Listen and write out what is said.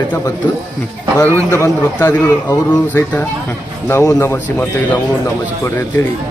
ಬಂತು. ಹೊರಗಿಂದ ಬಂದ ಭಕ್ತಾದಿಗಳು ಅವರು ಸಹಿತ ನಾವು ಒಂದು ಅಮಾಸಿ ಮಾಡ್ತೇವೆ, ನಾವು ಒಂದು ಅಮಾಸಿ ಕೊಡ್ರಿ ಅಂತೇಳಿ.